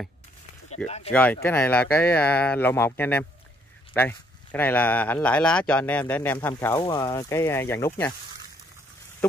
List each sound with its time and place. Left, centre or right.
0.8 s speech: left
1.1 s speech: centre